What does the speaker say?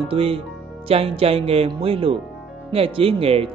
သွေးကြိုင်ကြိုင်ငယ်မွေးလို့ငှက်ကြီးငယ်။